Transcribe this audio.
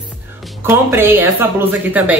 Comprei essa blusa aqui também.